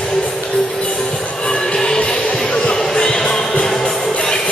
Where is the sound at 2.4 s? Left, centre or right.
Left.